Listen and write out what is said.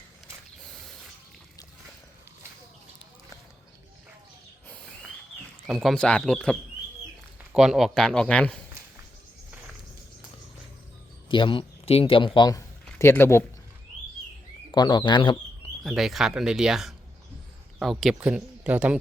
ทำความสะอาดรถครับ ก่อนออกการออกงาน เตรียมจริงเตรียมของเทสระบบ ก่อนออกงานครับ อันใดขาดอันใดเลีย เอาเก็บขึ้นเดี๋ยวทำ